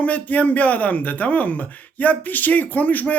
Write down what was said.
Komedyen bir adamdı, tamam mı? Ya bir şey konuşmaya